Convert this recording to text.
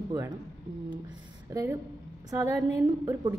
ഉപ്പ് വേണം. അതായത് സാധാരണയിൽ നിന്നും ഒരു പൊടി.